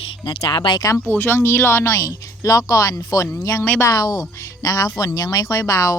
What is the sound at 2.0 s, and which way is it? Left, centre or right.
Speech, left.